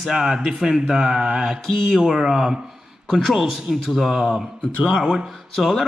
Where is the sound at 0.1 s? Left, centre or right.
Centre.